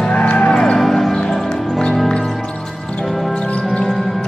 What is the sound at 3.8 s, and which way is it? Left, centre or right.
Music, centre.